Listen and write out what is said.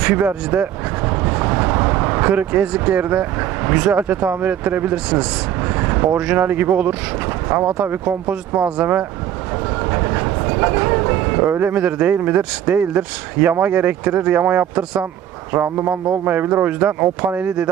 Fibercide kırık ezik yerine güzelce tamir ettirebilirsiniz. Orijinali gibi olur. Ama tabii kompozit malzeme öyle midir değil midir? Değildir. Yama gerektirir. Yama yaptırsan randıman da olmayabilir. O yüzden o paneli dedi.